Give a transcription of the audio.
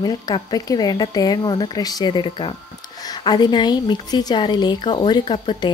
കപ്പയ്ക്ക് വേണ്ട തേങ്ങ ഒന്ന് ക്രഷ് ചെയ്തെടുക്കാം. അതിനായി മിക്സി ജാറിലേക്ക് 1 കപ്പ്.